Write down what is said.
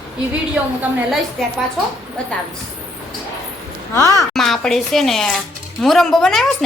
એ video હું તમને લઈશ ત્યારે પાછો બતાવીશ. હા, આમાં આપણે છે ને મુરંબો બનાવ્યો છે ને.